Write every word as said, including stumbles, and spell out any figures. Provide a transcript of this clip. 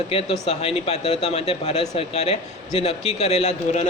શકે. તો સહાયની પાત્રતા માટે ભારત સરકારે જે નક્કી કરેલા ધોરણો.